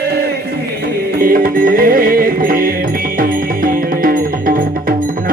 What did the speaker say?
ते मिळे.